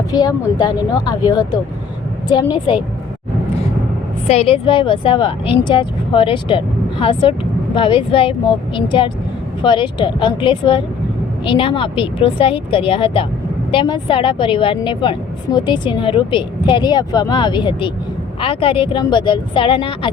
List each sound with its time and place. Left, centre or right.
0.1 s a woman's voice: centre
4.3 s speech: left